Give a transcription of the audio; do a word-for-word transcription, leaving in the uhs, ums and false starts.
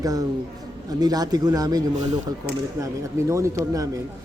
Uh, nilatigo namin yung mga local COMELEC namin at minonitor namin.